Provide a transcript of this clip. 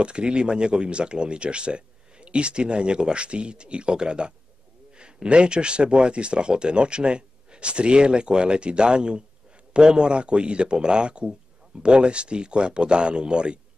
Pod krilima njegovim zaklonit ćeš se. Istina je njegova štit i ograda. Nećeš se bojati strahote noćne, strijele koja leti danju, pomora koji ide po mraku, bolesti koja po danu mori.